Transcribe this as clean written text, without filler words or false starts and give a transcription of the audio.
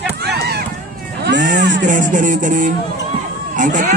Nice keras dari tadi. Angkat.